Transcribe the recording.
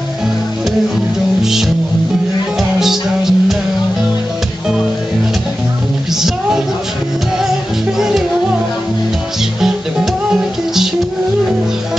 We're the dope show, we're all stars now. 'Cause all the pretty, pretty ones, they wanna get you.